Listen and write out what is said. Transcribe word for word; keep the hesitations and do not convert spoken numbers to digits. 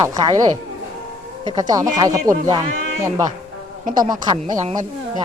ขายเลย เฮ็ดข้าวเจ้ามาขายข้าวปุ้นอย่างแม่นบ่ มันต้องมาขันมาหยังมัน